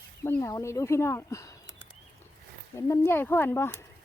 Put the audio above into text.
เบิ่งเหงานี่ดูพี่น้อง เห็นน้ำใหญ่พ่อนบ่